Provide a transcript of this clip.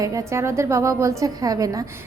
গেছে। আর ওদের বাবা বলছে খাবে না।